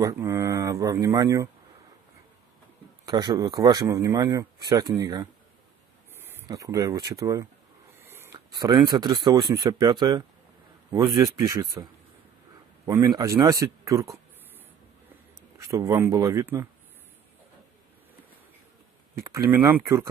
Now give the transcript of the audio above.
К вашему вниманию вся книга, откуда я вычитываю. Страница 385. Вот здесь пишется. ومن أجناس الترك, чтобы вам было видно. И к племенам тюрков.